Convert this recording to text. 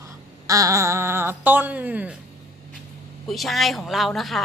ต้น กุยช่ายของเรานะคะ